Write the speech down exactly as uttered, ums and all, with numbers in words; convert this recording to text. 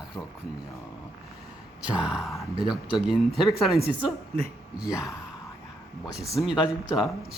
그렇군요. 자, 매력적인 태백산엔시스? 네. 이야, 멋있습니다, 진짜.